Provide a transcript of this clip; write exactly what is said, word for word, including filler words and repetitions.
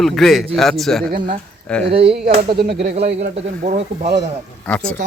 Grey. জি, জি, জি, আচ্ছা। দেখেন না, এটা এই কালারটার জন্য গ্রে কালার, এই কালারটার জন্য বড় হয় খুব ভালো দেখা। আচ্ছা।